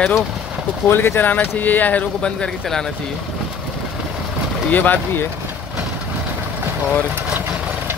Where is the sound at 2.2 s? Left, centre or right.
Centre.